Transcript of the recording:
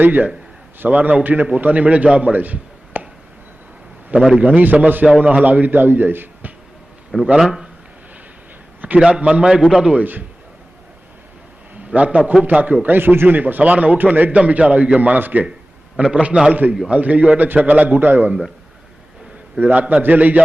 થઈ જાય, સવારના ઉઠીને પોતાની મેળે જવાબ મળે છે. તમારી ઘણી સમસ્યાઓના હલ આવી રીતે આવી જાય છે. એનું કારણ, આખી રાત મનમાં એ ઘૂંટાતું હોય છે. રાતના ખૂબ થાક્યો, કંઈ સૂઝ્યું નહીં, પણ સવારના ઉઠ્યો ને એકદમ વિચાર આવી ગયો માણસ કે, અને પ્રશ્ન હલ થઈ ગયો. હલ થઈ ગયો એટલે 6 કલાક ઘૂંટાયો અંદર. એટલે રાતના જે લઈ જાવ.